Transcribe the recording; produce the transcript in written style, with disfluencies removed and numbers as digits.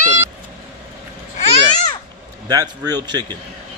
Look at that. That's real chicken.